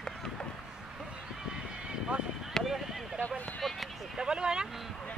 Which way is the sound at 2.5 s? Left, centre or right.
Centre.